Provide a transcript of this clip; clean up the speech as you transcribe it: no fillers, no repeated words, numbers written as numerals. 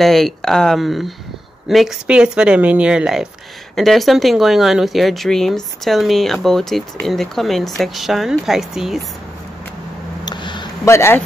Like, make space for them in your life. And there's something going on with your dreams. Tell me about it in the comment section, Pisces. But I